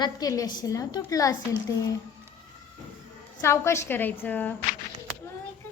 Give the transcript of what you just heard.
केली असेल ना, तुटलं असेल ते. सावकाश करायचं.